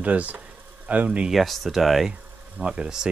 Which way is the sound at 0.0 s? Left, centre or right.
Right.